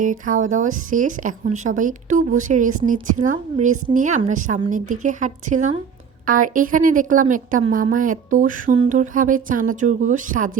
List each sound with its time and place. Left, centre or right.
0.0 s speech: right